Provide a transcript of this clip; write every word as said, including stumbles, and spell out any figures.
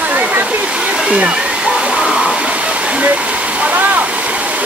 Aqui, ó.